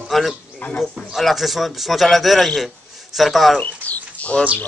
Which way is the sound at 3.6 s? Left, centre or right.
Left.